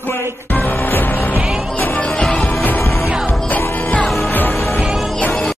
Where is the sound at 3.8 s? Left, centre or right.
Left.